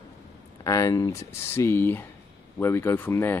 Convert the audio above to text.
and see where we go from there.